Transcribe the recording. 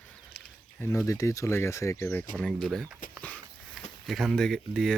এই নদীটি চলে গেছে একে বেঁকে অনেক দূরে। এখান থেকে দিয়ে।